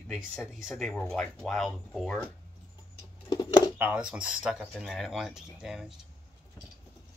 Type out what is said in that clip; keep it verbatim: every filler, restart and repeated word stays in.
They said he said they were like wild boar. Oh, this one's stuck up in there. I don't want it to get damaged.